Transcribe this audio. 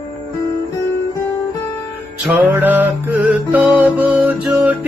ছড়াক তব।